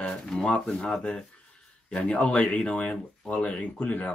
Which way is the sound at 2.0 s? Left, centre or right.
Left.